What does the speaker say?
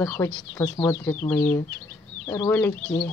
Захочет, посмотрит мои ролики.